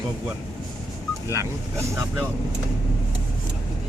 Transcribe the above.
บ่ควร หลัง หลับแล้ว